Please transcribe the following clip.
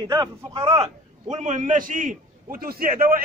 استهداف الفقراء والمهمشين وتوسيع دوائر.